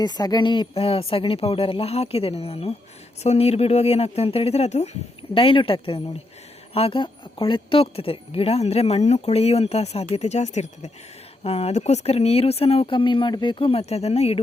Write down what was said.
ಸಗಣಿ ಪೌಡರೆಲ್ಲ ಹಾಕಿದ್ದೇನೆ ನಾನು. ಸೊ ನೀರು ಬಿಡುವಾಗ ಏನಾಗ್ತದೆ ಅಂತ ಹೇಳಿದರೆ ಅದು ಡೈಲ್ಯೂಟ್ ಆಗ್ತದೆ ನೋಡಿ. ಆಗ ಕೊಳೆತೋಗ್ತದೆ ಗಿಡ, ಅಂದರೆ ಮಣ್ಣು ಕೊಳೆಯುವಂಥ ಸಾಧ್ಯತೆ ಜಾಸ್ತಿ ಇರ್ತದೆ. ಅದಕ್ಕೋಸ್ಕರ ನೀರು ಸಹ ನಾವು ಕಮ್ಮಿ ಮಾಡಬೇಕು ಮತ್ತು ಅದನ್ನು ಇಡುವ.